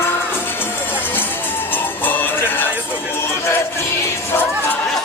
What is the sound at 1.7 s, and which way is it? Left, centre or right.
Music, left.